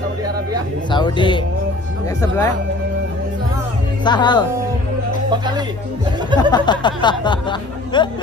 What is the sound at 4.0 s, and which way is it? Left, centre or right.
Speech, centre.